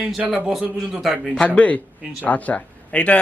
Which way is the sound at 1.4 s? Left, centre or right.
Centre.